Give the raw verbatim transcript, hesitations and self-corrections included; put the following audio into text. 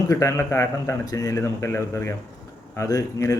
കിട്ടാനുള്ള കാരണം എന്താണെന്ന് വെച്ച് കഴിഞ്ഞാൽ നമുക്ക് എല്ലാവർക്കും അറിയാം, അത് ഇങ്ങനെ.